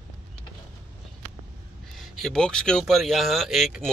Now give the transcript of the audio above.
ये बॉक्स के ऊपर यहाँ एक।